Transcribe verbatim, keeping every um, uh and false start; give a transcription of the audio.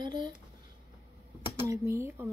At it. Like me. Oh.